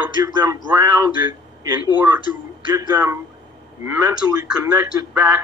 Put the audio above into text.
Get them grounded in order to get them mentally connected back.